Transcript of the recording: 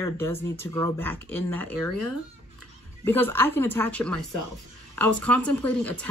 Does need to grow back in that area because I can attach it myself. I was contemplating attaching.